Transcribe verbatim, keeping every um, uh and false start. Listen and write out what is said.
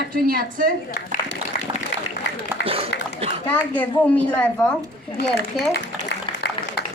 Czyniacy. K G W Milewo Wielkie.